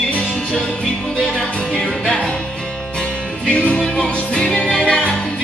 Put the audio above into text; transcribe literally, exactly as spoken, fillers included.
Of the people that I care about. You and more screaming than I can.